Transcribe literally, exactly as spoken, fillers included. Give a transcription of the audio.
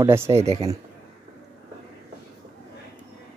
আছে, এই দেখেন।